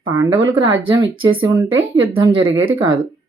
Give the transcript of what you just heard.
పాండవులకు రాజ్యం ఇచ్చేసి ఉంటే యుద్ధం జరిగేది కాదు.